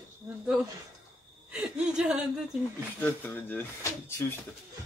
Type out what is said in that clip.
Doğru. İyice anda değil. 3-4 bence. 2-3'tü.